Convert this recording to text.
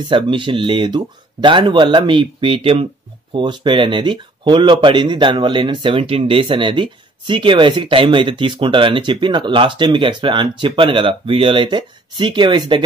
Submission లేదు. దానివల్ల మీ Paytm post paid అనేది హోల్డ్లో పడింది. దానివల్ల ఏంటంటే 17 డేస్ అనేది సీకేవైసీకి టైం అయితే తీసుకుంటారని చెప్పి నాకు లాస్ట్ టైం మీకు ఎక్స్ప్లెయిన్ చెప్పాను కదా వీడియోలో అయితే. సీకేవైసీ దగ్గర.